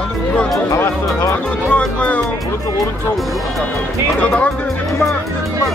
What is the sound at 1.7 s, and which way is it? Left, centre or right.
Speech, centre.